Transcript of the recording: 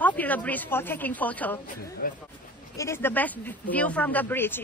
Popular bridge for taking photo. It is the best view from the bridge.